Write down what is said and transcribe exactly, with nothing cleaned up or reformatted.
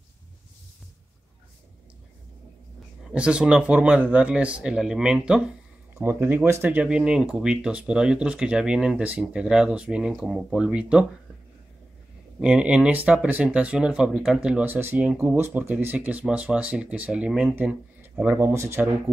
Esta es una forma de darles el alimento. Como te digo, este ya viene en cubitos, pero hay otros que ya vienen desintegrados, vienen como polvito. En, en esta presentación el fabricante lo hace así en cubos porque dice que es más fácil que se alimenten. A ver, vamos a echar un cubo.